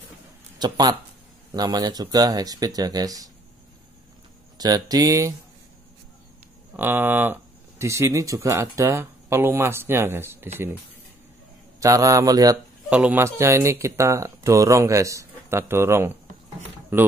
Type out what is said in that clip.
cepat. Namanya juga high speed ya guys. Jadi di sini juga ada pelumasnya guys. Di sini cara melihat pelumasnya ini kita dorong guys, kita dorong.